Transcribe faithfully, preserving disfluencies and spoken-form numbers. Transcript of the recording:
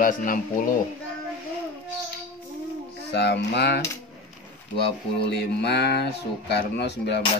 Enam puluh sama dua puluh lima Soekarno sembilan belas.